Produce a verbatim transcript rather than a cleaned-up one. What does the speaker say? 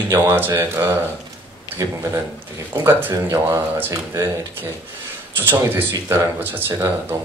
영화제가 어떻게 보면은 되게 꿈 같은 영화제인데 이렇게 초청이 될 수 있다는 것 자체가 너무.